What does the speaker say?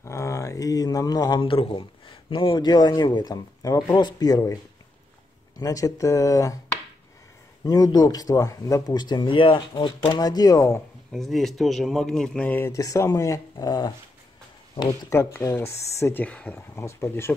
И на многом другом. Но дело не в этом. Вопрос первый. Значит, неудобство, допустим, я вот понаделал здесь тоже магнитные эти самые, вот как с этих, господи, что.